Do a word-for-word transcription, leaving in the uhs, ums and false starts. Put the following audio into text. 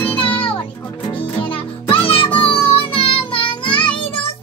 Wala ng mga.